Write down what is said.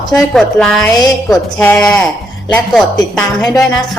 ช่วยกดไลค์ กดแชร์ และกดติดตามให้ด้วยนะคะ